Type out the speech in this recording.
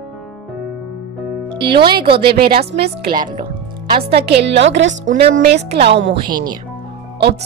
Luego deberás mezclarlo hasta que logres una mezcla homogénea.